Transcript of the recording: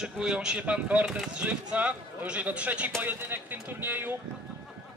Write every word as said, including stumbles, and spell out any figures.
Szykują się pan Cortez z Żywca, to już jego trzeci pojedynek w tym turnieju.